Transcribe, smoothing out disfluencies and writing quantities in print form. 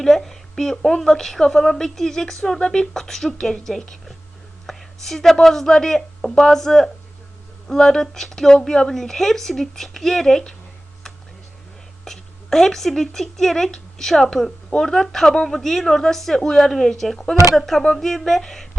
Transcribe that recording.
Bir 10 dakika falan bekleyeceksin. Orada bir kutucuk gelecek. Sizde bazıları tikli olmayabilir. Hepsini tikleyerek şey yapın. Orada tamamı deyin. Orada size uyarı verecek. Ona da tamam deyin ve